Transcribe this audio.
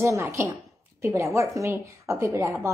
In my camp. People that work for me or people that I bought.